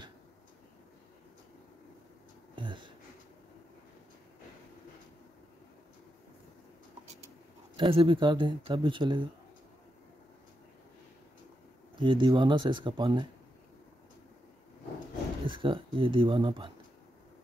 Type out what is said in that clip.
ऐसे ऐसे भी कर दें तब भी चलेगा। ये दीवाना से इसका पन है, इसका ये दीवानापन।